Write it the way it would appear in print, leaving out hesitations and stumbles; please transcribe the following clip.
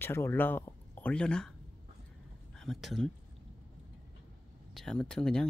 차로 올려나? 아무튼, 자, 아무튼 그냥.